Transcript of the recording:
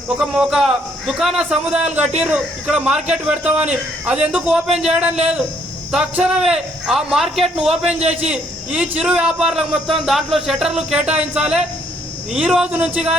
ఒక దుకాణ సముదాయాలు కట్టిర్రు, ఇక్కడ మార్కెట్ పెడతామని, అది ఎందుకు ఓపెన్ చేయడం లేదు? తక్షణమే ఆ మార్కెట్ను ఓపెన్ చేసి ఈ చిరు వ్యాపారులకు మొత్తం దాంట్లో షట్టర్లు కేటాయించాలి. ఈ రోజు నుంచి.